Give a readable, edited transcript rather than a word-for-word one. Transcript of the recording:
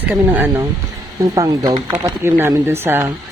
Kami ng ano, ng pangdog. Papatikim namin dun sa